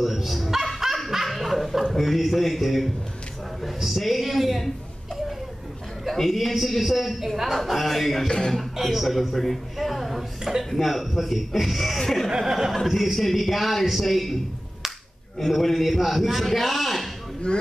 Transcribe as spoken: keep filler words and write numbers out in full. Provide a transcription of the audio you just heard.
Apocalypse? Who do you think, dude? Satan? Indians, did you say? I'm not even gonna try. I'm stuck with freaking. No, fuck you. You think it's gonna be God or Satan in the winning the apocalypse? Who's for God?